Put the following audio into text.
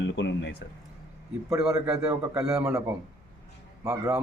నెలకొని ఉన్నాయి సార్? ఇప్పటి వరకు అయితే ఒక కళ్యాణ మండపం మా గ్రామ.